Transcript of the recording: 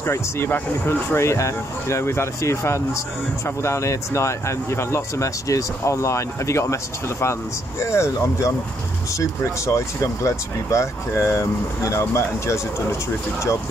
Great to see you back in the country. You know, we've had a few fans travel down here tonight, and you've had lots of messages online. Have you got a message for the fans? Yeah, I'm super excited. I'm glad to be back. You know, Matt and Jez have done a terrific job.